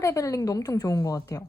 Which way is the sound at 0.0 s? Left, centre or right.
Centre.